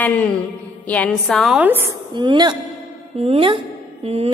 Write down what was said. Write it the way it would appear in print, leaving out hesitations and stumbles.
N. N sounds N, N, N.